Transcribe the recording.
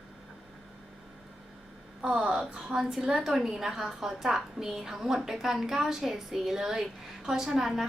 คอนซีลเลอร์ตัวนี้นะคะ เขาจะมีทั้งหมดด้วยกัน 9 เฉดสีเลย เพราะฉะนั้นนะ